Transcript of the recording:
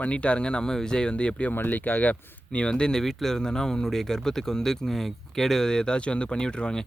பண்ணிட்டாருங்க நம்ம விஜய் வந்து எப்படியோ மல்லிக்காக. நீ வந்து இந்த வீட்டில் இருந்தேன்னா உன்னுடைய கர்ப்பத்துக்கு வந்து கேடு ஏதாச்சும் வந்து பண்ணி விட்டுருவாங்க.